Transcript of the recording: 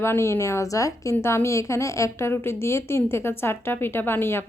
বানিয়ে নেওয়া যায়, কিন্তু আমি এখানে একটা রুটি দিয়ে 3 থেকে 4টা পিঠা বানিয়ে।